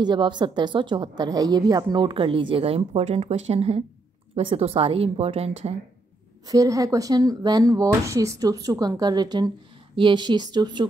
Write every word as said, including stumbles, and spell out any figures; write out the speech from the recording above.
जवाब सत्रह सौ चौहत्तर है। ये भी आप नोट कर लीजिएगा, इंपॉर्टेंट क्वेश्चन है, वैसे तो सारे ही इंपॉर्टेंट हैं। फिर है question, when was She Stoops to Conquer written? ये she stoops to.